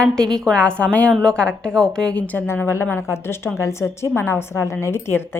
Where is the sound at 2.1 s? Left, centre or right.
Left.